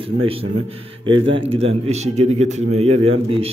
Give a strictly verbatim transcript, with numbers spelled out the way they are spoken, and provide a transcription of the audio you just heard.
Getirme işlemi, evden giden eşi geri getirmeye yarayan bir iş.